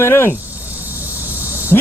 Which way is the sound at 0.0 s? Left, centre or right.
Left.